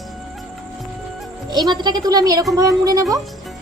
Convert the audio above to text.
এই মাথাটাকে তুলে আমি এরকমভাবে মুড়ে নেব।